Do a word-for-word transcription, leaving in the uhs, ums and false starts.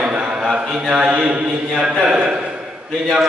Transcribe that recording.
တာကပညာရေးပညာတတ်လို့ပညာ။